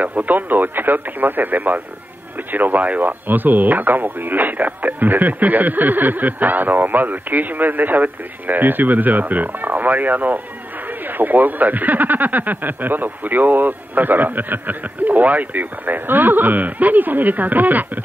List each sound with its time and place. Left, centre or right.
0.0 s speech: right